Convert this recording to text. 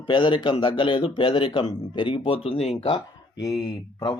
పేదరికం తగ్గలేదు, పేదరికం పెరిగిపోతుంది. ఇంకా ఈ.